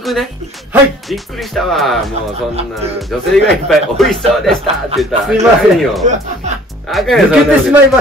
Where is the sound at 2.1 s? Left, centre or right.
Right.